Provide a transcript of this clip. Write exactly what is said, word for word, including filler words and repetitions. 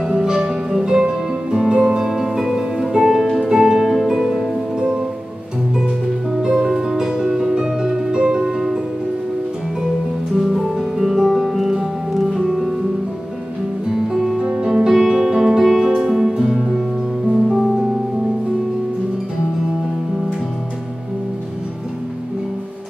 (no speech)